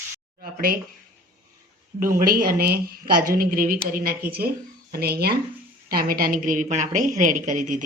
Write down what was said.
આપણે ડુંગળી અને કાજુની ગ્રેવી કરી નાખી છે અને અહીંયા ટામેટાની ગ્રેવી પણ આપણે રેડી કરી દીધી.